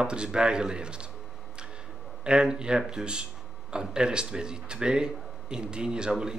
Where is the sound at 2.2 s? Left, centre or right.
Centre.